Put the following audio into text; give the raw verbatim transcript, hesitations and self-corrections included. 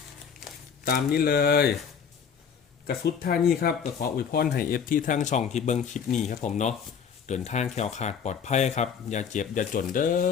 ตามนี้เลย กระสุดท่านี้ครับก็ขออวยพรให้ FC ทางช่องที่เบิ่งคลิปนี้ครับผมเนาะเดินทางแคล้วคลาดปลอดภัยครับ อย่าเจ็บอย่าจนเด้อ